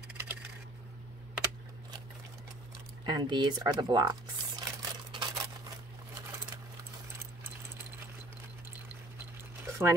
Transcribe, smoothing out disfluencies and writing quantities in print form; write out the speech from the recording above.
And these are the blocks. Plenty.